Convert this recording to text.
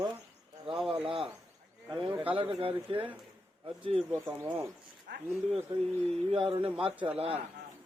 రావాలా? మేము కలెక్టర్ గారికి అర్జీ ఇవ్వబోతాము. ముందుగా ఈ ఈఆర్ని మార్చాలా?